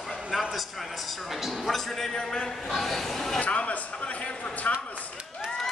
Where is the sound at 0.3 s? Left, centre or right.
Centre.